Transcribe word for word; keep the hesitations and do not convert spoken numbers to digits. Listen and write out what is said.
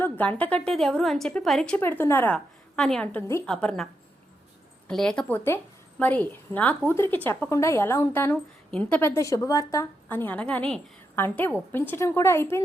గంట కట్టేది ఎవరు అని చెప్పి పరీక్ష పెడుతున్నారా అని అంటుంది అపర్ణ. లేకపోతే మరి నా కూతురికి చెప్పకుండా ఎలా ఉంటాను ఇంత పెద్ద శుభవార్త అని అనగానే, అంటే ఒప్పించడం కూడా అయిపోయింది.